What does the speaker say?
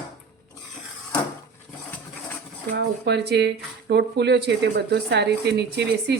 તો આ ઉપર જે લોટ ફૂલ્યો છે તે બધો સારી રીતે નીચે બેસી.